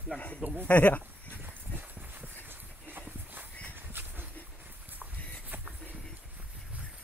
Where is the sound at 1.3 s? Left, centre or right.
Right.